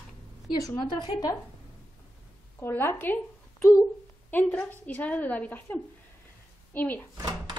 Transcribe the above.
Y es una tarjeta con la que tú entras y sales de la habitación. Y mira.